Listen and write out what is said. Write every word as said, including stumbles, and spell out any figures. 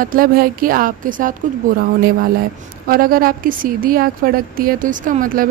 मतलब है कि आपके साथ कुछ बुरा होने वाला है। और अगर आपकी सीधी आँख फड़कती है तो इसका मतलब।